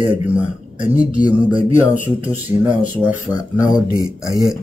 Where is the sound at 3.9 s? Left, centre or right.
Centre.